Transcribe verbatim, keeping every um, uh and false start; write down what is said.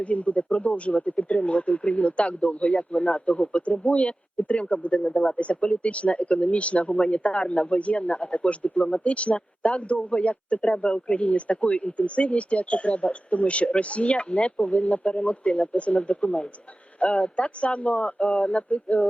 Він буде продовжувати підтримувати Україну так довго, як вона того потребує. Підтримка буде надаватися політична, економічна, гуманітарна, воєнна, а також дипломатична, так довго, як це треба Україні, з такою інтенсивністю, як це треба, тому що Росія не повинна перемогти, написано в документі. Так само, наприклад,